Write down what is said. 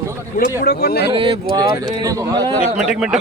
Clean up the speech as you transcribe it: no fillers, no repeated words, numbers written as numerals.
अरे बापरे. एक मिनिट, एक मिनिट.